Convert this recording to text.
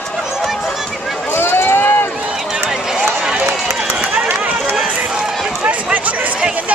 Sweatshirt stay in.